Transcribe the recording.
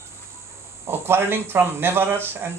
Or quarreling from neighbors and